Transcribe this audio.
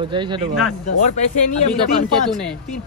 और पैसे नहीं है तो कम के तूने।